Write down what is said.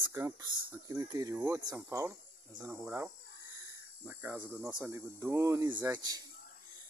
Campos, aqui no interior de São Paulo, na zona rural, na casa do nosso amigo Donizete.